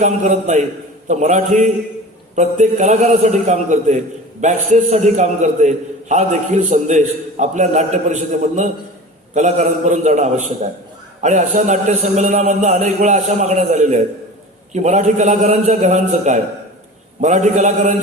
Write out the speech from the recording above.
काम करत नाही, तर मराठी प्रत्येक कलाकारासाठी काम करते, बॅकस्टेजसाठी काम करते. हा देखील संदेश आपल्या नाट्य परिषदेमधनं कलाकारांपर्यंत जाणं आवश्यक आहे. आणि अशा नाट्य संमेलनामधनं अनेक वेळा अशा मागण्या झालेल्या आहेत की मराठी कलाकारांच्या घरांचं काय, मराठी कलाकारांच्या.